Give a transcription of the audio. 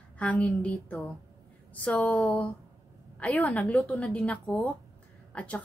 Hangin dito. So, ayun, nagluto na din ako. At saka